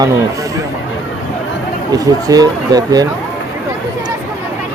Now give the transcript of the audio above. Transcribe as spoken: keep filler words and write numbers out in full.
মানুষ এসেছে দেখেন।